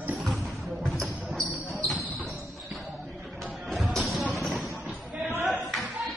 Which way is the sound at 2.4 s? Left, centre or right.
Centre.